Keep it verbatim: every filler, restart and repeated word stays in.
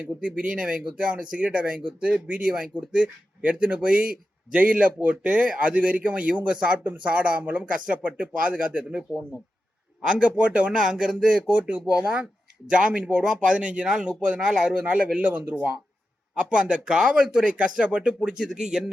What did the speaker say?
கொடுத்து, பிரியாணி வாங்கி கொடுத்து, அவனுக்கு சிகரெட்டை வாங்கி கொடுத்து, பீடியை வாங்கி கொடுத்து எடுத்துன்னு போய் ஜெயிலில் போட்டு அது வரைக்கும் இவங்க சாப்பிட்டும் சாடாமலும் கஷ்டப்பட்டு பாதுகாத்து எடுத்துன்னு போய் போடணும். அங்கே போட்டவொடனே அங்கேருந்து கோர்ட்டுக்கு போவான், ஜாமீன் போடுவான், பதினஞ்சு நாள் முப்பது நாள் அறுபது நாளில் வெளில வந்துடுவான். அப்போ அந்த காவல்துறை கஷ்டப்பட்டு பிடிச்சதுக்கு என்ன?